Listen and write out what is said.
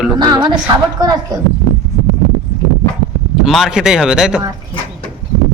না, আমাদের সাপোর্ট করার কেউ। মার খেতেই হবে, তাই তো? মার খেতে।